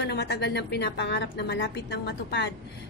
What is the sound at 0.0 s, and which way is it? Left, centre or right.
A woman's voice, left.